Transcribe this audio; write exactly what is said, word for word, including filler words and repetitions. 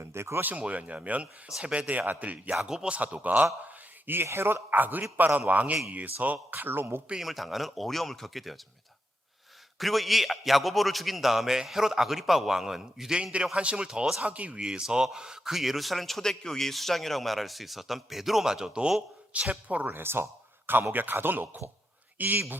그것이 뭐였냐면 세베대의 아들 야고보 사도가 이 헤롯 아그립바란 왕에 의해서 칼로 목베임을 당하는 어려움을 겪게 되어집니다. 그리고 이 야고보를 죽인 다음에 헤롯 아그립바 왕은 유대인들의 환심을 더 사기 위해서 그 예루살렘 초대교회의 수장이라고 말할 수 있었던 베드로마저도 체포를 해서 감옥에 가둬놓고 이.